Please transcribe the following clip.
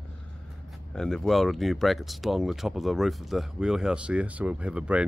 And they've welded new brackets along the top of the roof of the wheelhouse here, so we'll have a brand